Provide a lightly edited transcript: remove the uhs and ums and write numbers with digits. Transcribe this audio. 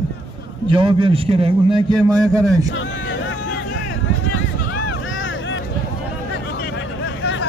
Javob berish kerak. Undan keyin menga qarang.